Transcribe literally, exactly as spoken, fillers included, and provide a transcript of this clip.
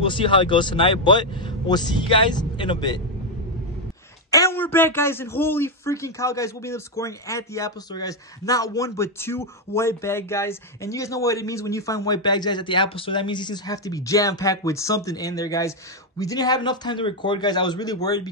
We'll see how it goes tonight, but we'll see you guys in a bit. And we're back, guys, and holy freaking cow, guys, we'll be end up scoring at the Apple Store, guys. Not one, but two white bag, guys. And you guys know what it means when you find white bags, guys, at the Apple Store. That means these things have to be jam-packed with something in there, guys. We didn't have enough time to record, guys. I was really worried.